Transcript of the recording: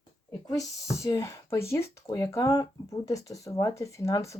Якусь поїздку, яка буде стосувати фінансового.